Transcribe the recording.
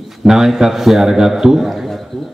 නායකත්වය අරගත්තු.